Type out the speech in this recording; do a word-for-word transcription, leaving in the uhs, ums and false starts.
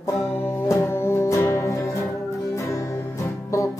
(no speech)